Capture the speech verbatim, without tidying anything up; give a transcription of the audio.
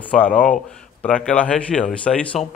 Farol, para aquela região. Isso aí são